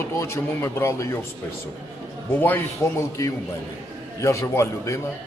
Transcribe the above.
Того, чому ми брали його в список. Бувають помилки і в мене. Я жива людина.